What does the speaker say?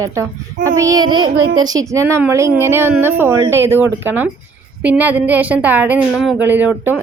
കേട്ടോ. അപ്പോൾ ഈ ഒരു ഗ്ലിറ്റർ ഷീറ്റിനെ നമ്മൾ ഇങ്ങനെ ഒന്ന് ഫോൾഡ് ചെയ്ത് കൊടുക്കണം. പിന്നെ അതിന് ശേഷം താഴെ നിന്ന് മുകളിലോട്ടും.